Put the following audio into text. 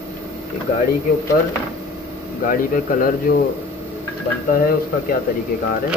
कि गाड़ी के ऊपर, गाड़ी पे कलर जो बनता है उसका क्या तरीक़ेकार है।